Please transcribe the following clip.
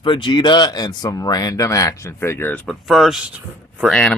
Vegeta, and some random action figures. But first, for anime.